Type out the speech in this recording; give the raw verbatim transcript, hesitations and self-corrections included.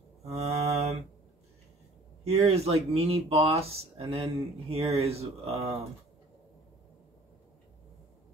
Um, here is like mini boss, and then here is um,